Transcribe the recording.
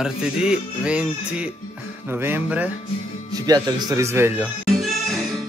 Martedì 20 novembre. Ci piace questo risveglio.